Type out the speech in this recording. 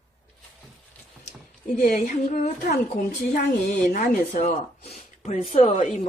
이게 향긋한 곰취향이 나면서 벌써 이